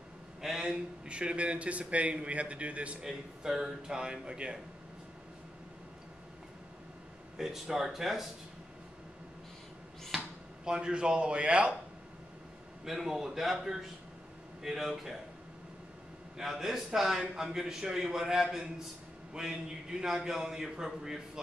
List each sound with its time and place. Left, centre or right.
0.4 s a man's voice: centre
1.0 s a man's voice: right
3.0 s speech: centre
7.3 s speech: centre
10.1 s speech: centre
12.8 s speech: centre
16.3 s a man's voice: centre